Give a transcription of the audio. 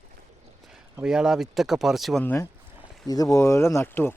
അപ്പോൾ ഇയാൾ ആ വിത്തൊക്കെ പറിച്ച് വന്ന് ഇതുപോലെ നട്ടു വെക്കും.